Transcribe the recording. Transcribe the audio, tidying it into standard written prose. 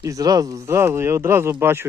І зразу, я одразу бачу.